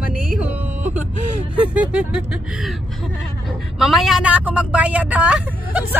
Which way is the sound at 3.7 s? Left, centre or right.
Centre.